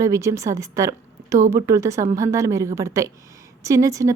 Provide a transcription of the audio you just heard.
విజయం సాధిస్తారు. తోబుట్టులతో సంబంధాలు మెరుగుపడతాయి. చిన్న చిన్న